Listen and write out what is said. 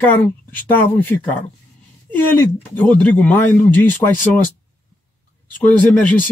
Estavam e ficaram. E ele, Rodrigo Maia, não diz quais são as coisas emergenciais.